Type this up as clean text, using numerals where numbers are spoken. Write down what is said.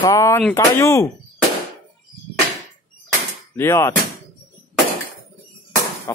Kayu. Lihat.